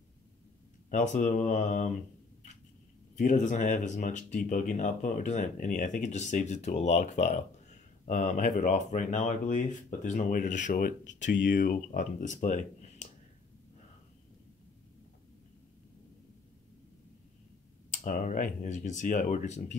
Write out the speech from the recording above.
I also, VITA doesn't have as much debugging output, or doesn't have any. I think it just saves it to a log file. I have it off right now, I believe, but there's no way to show it to you on the display. All right, as you can see, I ordered some